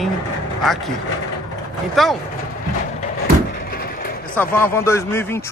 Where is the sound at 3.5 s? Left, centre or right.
Left.